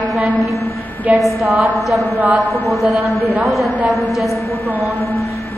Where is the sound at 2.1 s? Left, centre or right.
Right.